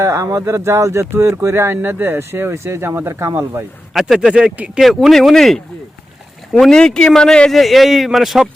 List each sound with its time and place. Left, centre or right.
0.0 s speech: right
3.9 s a man's voice: centre
4.3 s speech: centre
4.8 s a man's voice: centre
7.5 s a man's voice: centre